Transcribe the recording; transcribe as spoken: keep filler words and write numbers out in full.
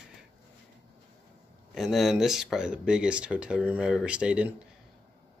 And then this is probably the biggest hotel room I've ever stayed in.